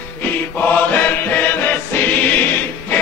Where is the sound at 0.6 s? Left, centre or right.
Left.